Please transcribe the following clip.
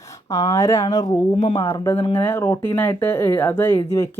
ആരാണ് റൂം മാറേണ്ടത്, ഇങ്ങനെ റൊട്ടീനായിട്ട് അത് എഴുതി വയ്ക്കുക.